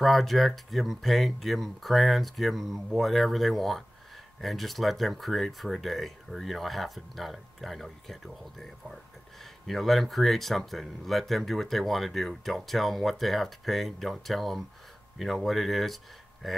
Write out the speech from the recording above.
Project, give them paint, give them crayons, give them whatever they want, and just let them create for a day, or, you know, a half a, not a, I know you can't do a whole day of art, but, you know, let them create something. Let them do what they want to do. Don't tell them what they have to paint. Don't tell them, you know, what it is.